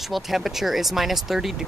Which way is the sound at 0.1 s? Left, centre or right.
Centre.